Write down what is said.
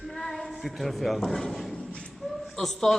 Bir tarafı aldı. استاد.